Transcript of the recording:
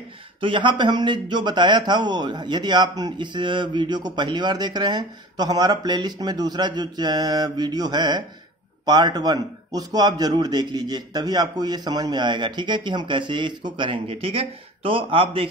तो यहाँ पे हमने जो बताया था वो, यदि आप इस वीडियो को पहली बार देख रहे हैं तो हमारा प्लेलिस्ट में दूसरा जो वीडियो है पार्ट 1, उसको आप जरूर देख लीजिए, तभी आपको ये समझ में आएगा, ठीक है, कि हम कैसे इसको करेंगे, ठीक है। तो आप देखिए।